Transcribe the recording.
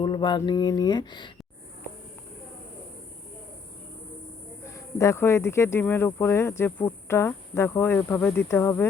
বানিয়ে নিয়ে দেখো এদিকে ডিমের উপরে যে পুরটা দেখো এভাবে দিতে হবে।